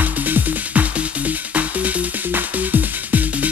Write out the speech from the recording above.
(no speech)